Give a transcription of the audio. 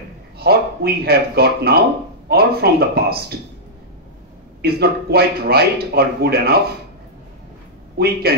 What we have got now or from the past is not quite right or good enough. We can.